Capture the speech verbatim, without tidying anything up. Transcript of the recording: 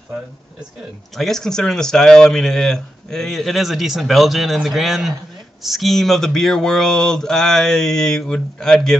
But it's good. I guess considering the style, I mean, it, it is a decent Belgian in the grand scheme of the beer world. I would, I'd give.